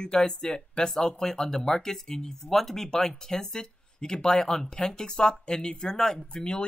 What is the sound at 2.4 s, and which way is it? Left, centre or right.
A woman's voice, centre.